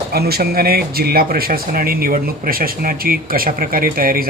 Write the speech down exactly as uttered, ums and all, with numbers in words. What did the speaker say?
अनुषंगाने जिल्हा प्रशासन आणि निवडणूक प्रशासनाची कशा प्रकारे तयारी?